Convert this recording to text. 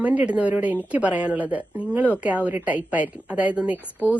Comment ഇടുന്നവരോട് എനിക്ക് പറയാനുള്ളത്, നിങ്ങളുമൊക്കെ ആ ഒരു ടൈപ്പായിരിക്കും. അതായത് ഒന്ന് എക്സ്പോസ്